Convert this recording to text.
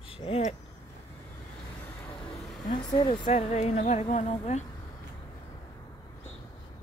Shit. I said it's Saturday, ain't nobody going nowhere.